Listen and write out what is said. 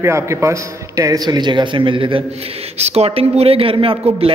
पे आपके पास टेरेस वाली जगह से मिल जाता है। स्कॉटिंग पूरे घर में आपको ब्लैक।